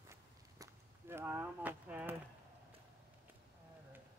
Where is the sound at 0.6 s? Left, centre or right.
Centre.